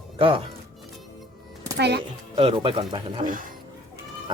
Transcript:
ก็ ไปแล้ว เออหนูไปก่อนไปฉันทำเอง